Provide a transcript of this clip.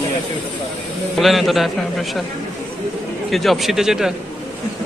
বলেন তো diaphragm pressure কি জব শিটে যেটা?